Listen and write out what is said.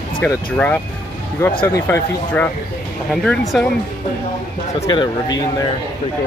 It's got a drop. You go up 75 feet, drop 100 and some. So it's got a ravine there. Pretty cool.